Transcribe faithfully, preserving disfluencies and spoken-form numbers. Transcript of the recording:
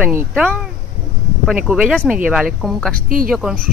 Bonito. Pone Cubellas medievales, como un castillo con sus